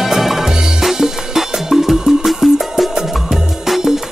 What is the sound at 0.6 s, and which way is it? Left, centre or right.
Music, centre.